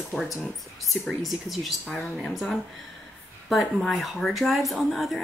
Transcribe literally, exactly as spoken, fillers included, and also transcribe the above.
Cords, and it's super easy because you just buy them on Amazon. But my hard drives, on the other